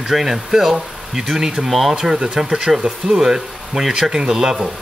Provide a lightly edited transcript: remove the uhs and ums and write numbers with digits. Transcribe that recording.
Drain and fill, you do need to monitor the temperature of the fluid when you're checking the level.